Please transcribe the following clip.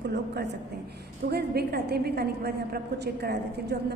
Lock कर सकते हैं। तो गाइस बैक आते हैं, बैक आने के बाद यहाँ पर आपको चेक करा देते हैं जो अपना।